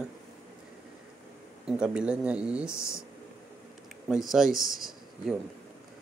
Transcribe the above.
Ang kabila niya is may size. Yun.